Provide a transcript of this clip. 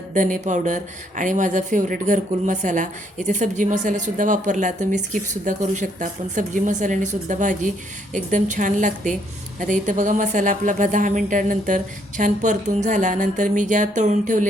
धने पावडर आणि माझा फेवरेट घरकुल मसाला. इथे सब्जी मसालासुद्धा वापरला, तुम्ही स्किपसुद्धा करू शकता, पण सब्जी मसाल्याने सुद्धा भाजी एकदम छान लागते. आता इथं बघा, मसाला आपला 10 मिनटानंतर छान परतून झाला. नंतर मी ज्या तळून ठेवले.